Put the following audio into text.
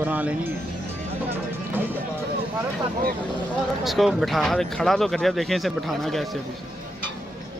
बना लेनी है इसको। बैठा खड़ा तो कर दिया, देखें इसे बैठाना कैसे अभी।